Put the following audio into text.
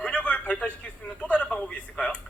근육을 발달시킬 수 있는 또 다른 방법이 있을까요?